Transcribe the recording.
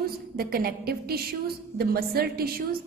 The connective tissues, the muscle tissues.